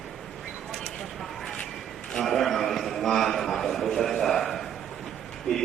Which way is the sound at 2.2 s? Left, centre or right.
Centre.